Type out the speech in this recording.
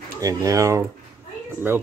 And now I melt.